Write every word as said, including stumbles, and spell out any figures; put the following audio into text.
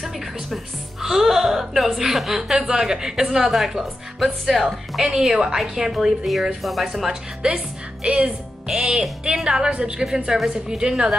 Gonna be Christmas. No, it's not, it's not good. It's not that close. But still, anywho, I can't believe the year has flown by so much. This is a ten dollar subscription service if you didn't know that.